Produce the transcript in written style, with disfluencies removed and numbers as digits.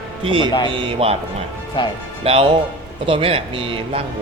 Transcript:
ที่มีวาดออกมา ใช่ แล้วโอโตเมะเนี่ยมีร่าง